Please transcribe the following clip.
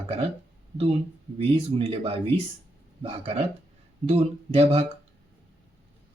भागाकारात 2. 20 गुणिले 22 भागाकारात 2. द्या भाग.